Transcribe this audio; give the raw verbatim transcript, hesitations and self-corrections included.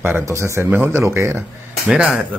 Para entonces ser mejor de lo que era. Mira,